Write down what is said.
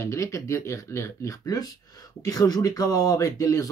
كدير lire plus وكيخرجوا لك روابط ديال les.